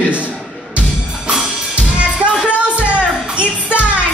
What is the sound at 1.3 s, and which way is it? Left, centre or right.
Drum kit, right.